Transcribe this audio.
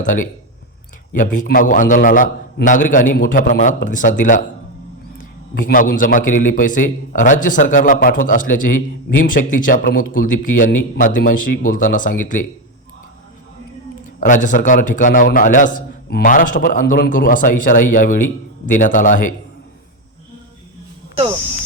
आले. या भीक मागू आंदोलनाला नागरिकांनी मोठ्या प्रमाणात प्रतिसाद दिला. भीक मागून जमा केलेले पैसे राज्य सरकारला पाठवत असल्याचेही भीमशक्तीच्या प्रमोद कुलदीपकी यांनी माध्यमांशी बोलताना सांगितले. राज्य सरकार ठिकाणावरून आल्यास महाराष्ट्रभर आंदोलन करू, असा इशाराही यावेळी देण्यात आला आहे.